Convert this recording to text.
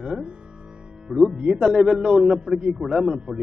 ఇప్పుడు గీత లెవెల్లో ఉన్నప్పటికీ కూడా మనం.